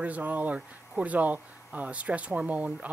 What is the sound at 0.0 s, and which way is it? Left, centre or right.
Speech, right.